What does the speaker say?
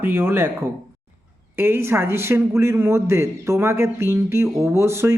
প্রিয় লেখক। এই সাজেশনগুলির মধ্যে তোমাকে তিনটি অবশ্যই।